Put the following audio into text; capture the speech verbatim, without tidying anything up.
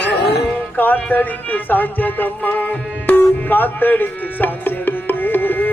காத்தடித்து சாஞ்சதம்மா, காத்தடித்து சாஞ்சதுன்னு.